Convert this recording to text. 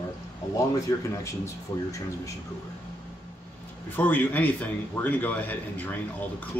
Along with your connections for your transmission cooler. Before we do anything, we're going to go ahead and drain all the coolant.